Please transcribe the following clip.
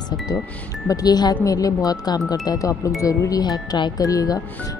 सकते हो। बट ये हैक मेरे लिए बहुत काम करता है, तो आप लोग ज़रूर ये हैक ट्राई करिएगा।